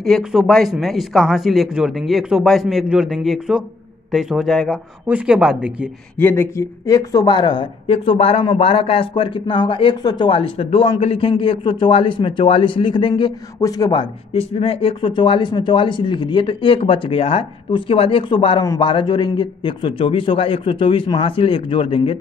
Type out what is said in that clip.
122 में इसका हासिल एक जोड़ देंगे, 122 में एक जोड़ देंगे 123 हो जाएगा। उसके बाद देखिए, ये देखिए 112 है, 112 में 12 का स्क्वायर कितना होगा 144, तो दो अंक लिखेंगे, 144 में 44 लिख देंगे। उसके बाद इसमें 144 में 44 लिख दिए तो एक बच गया है, तो उसके बाद 112 में 12 जोड़ेंगे 124 होगा, 124 में हासिल एक जोड़ देंगे।